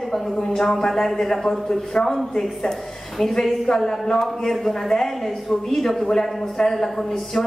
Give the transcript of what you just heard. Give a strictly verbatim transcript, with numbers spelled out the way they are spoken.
Quando cominciamo a parlare del rapporto di Frontex, mi riferisco alla blogger Donadella e il suo video che voleva dimostrare la connessione.